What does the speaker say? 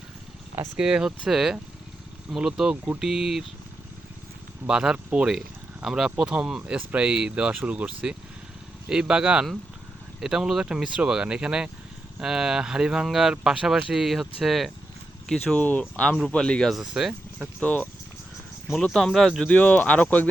আজকে হচ্ছে মূলত গুটির বাঁধার পরে আমরা প্রথম স্প্রে দেওয়া শুরু করছি। এই বাগান এটা মূলত একটা মিশ্র বাগান। এখানে হাড়িভাঙ্গার পাশাপাশি হচ্ছে কিছু আমরুপালি গাছ আছে। তো মূলত আমরা যদিও আরও কয়েকদিন।